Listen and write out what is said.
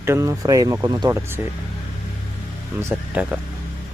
ഒന്ന് ഫ്രെയിമൊക്കെ ഒന്ന് തുടച്ച് ഒന്ന് സെറ്റാക്കാം.